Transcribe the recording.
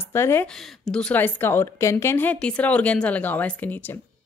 अस्तर है, दूसरा इसका और can can है, तीसरा ऑर्गेन्जा लगा हुआ है इसके नीचे।